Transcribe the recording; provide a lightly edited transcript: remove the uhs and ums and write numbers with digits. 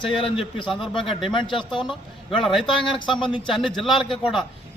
చేయాలని చెప్పి సందర్భంగా డిమాండ్ చేస్తూ ఉన్నాం. ఇవాళ రైతాంగానికి సంబంధించి అన్ని జిల్లాలకి కూడా.